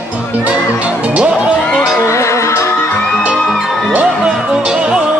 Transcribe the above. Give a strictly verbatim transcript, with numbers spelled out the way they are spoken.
Oh, oh, oh, oh. Oh, oh, oh, oh.